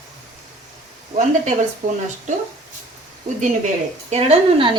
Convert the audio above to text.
1 table ಸ್ಪೂನಷ್ಟು ಉದ್ದಿನಬೇಳೆ ಎರಡನ್ನು ನಾನು.